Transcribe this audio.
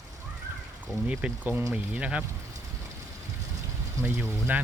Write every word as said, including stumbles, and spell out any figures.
กรงนี้เป็นกรงหมีนะครับ มาอยู่หน้า